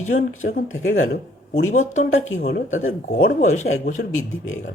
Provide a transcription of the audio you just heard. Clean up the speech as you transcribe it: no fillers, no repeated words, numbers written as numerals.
জন যখন থেকে গেল, পরিবর্তনটা কি হলো? তাদের গড় বয়সে এক বছর বৃদ্ধি পেয়ে গেল।